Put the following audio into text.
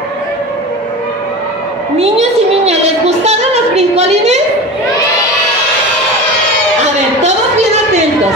Niños y niñas, ¿les gustaron los brincolines? A ver, todos bien atentos.